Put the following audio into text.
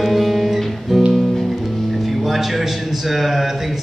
If you watch Ocean's, I think it's